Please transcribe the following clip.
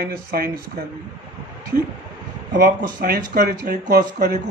Minus sine square B, ठीक। अब आपको साइन स्क्वायर ए चाहिए, कॉस स्क्वायर ए को।